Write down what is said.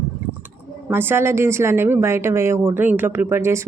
మసాలా దినుసులు అనేవి బయట వేయకూడదు, ఇంట్లో ప్రిపేర్ చేసి.